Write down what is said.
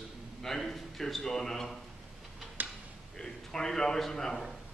90 kids going out, getting $20 an hour.